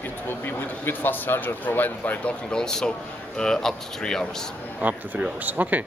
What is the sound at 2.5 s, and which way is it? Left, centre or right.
Speech, centre.